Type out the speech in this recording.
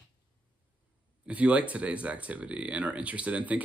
If you like today's activity and are interested in thinking